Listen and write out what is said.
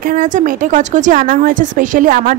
এখানে আছে মেটে কচকচি আনা হয়েছে স্পেশালি আমার।